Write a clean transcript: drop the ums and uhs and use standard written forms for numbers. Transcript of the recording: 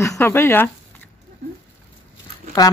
Apa ya?